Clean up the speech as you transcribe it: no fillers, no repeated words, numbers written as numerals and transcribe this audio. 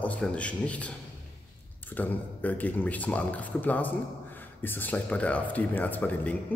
Ausländischen nicht? Wird dann gegen mich zum Angriff geblasen? Ist es vielleicht bei der AfD mehr als bei den Linken?